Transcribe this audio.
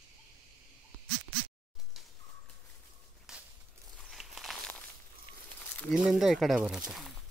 ಇಲ್ಲಿಂದ ಈ ಕಡೆ ಬರುತ್ತೆ.